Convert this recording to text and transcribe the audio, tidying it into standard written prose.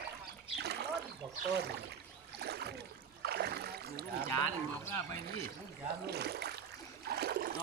บอกต้น ลุงจานบอกว่าไปนี่ ลุงจานลูก